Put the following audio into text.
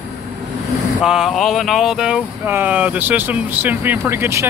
All in all, though, the system seems to be in pretty good shape.